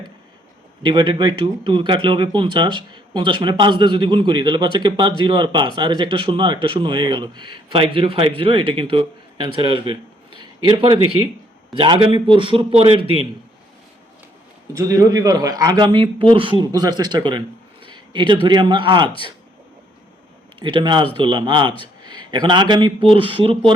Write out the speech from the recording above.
Divided by two, two কাটলে হবে 50। 50 মানে 5 দিয়ে যদি গুণ করি তাহলে 5 একে 5, 0 আর 5, আর এই যে একটা শূন্য আর একটা শূন্য হয়ে গেল, 5050, এটা কিন্তু অ্যান্সার আসবে। এরপরে দেখি যে আগামী পরশুর পরের দিন যদি রবিবার হয়, আগামী পরশুর বোঝার চেষ্টা করেন, এটা ধরি আমরা আজ, এটা আমি আজ ধরলাম আজ। এখন আগামী পরশুর পরের